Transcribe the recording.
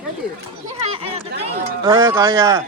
એ કાળિયા.